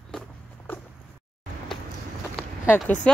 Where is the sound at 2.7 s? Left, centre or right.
Centre.